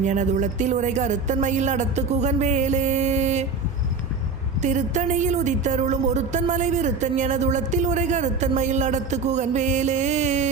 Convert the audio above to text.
எனதுளத்தில் உரை கருத்தன் மயில் நடத்து குகன் வேலே. திருத்தணியில் உதித்தருளும் ஒருத்தன் மலை விருத்தன் எனதுளத்தில் உரை கருத்தன் மயில் நடத்து குகன் வேலே.